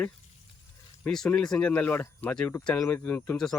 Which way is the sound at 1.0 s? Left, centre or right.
Centre.